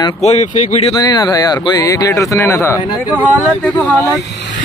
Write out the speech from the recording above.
कोई भी fake video तो नहीं ना था यार, कोई एक लीटर से नहीं ना था। देखो हालत, देखो हालत।